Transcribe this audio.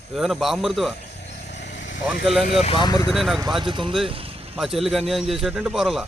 ఏమైనా బామ్మర్దివా? పవన్ కళ్యాణ్ గారు బామ్మర్దినే, నాకు బాధ్యత ఉంది, మా చెల్లికి అన్యాయం చేసేటంటే పర్వాలా.